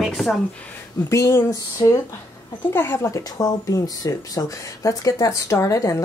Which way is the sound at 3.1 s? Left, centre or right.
Left.